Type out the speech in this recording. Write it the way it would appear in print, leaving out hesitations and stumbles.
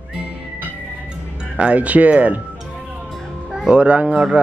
Aichel. Orang.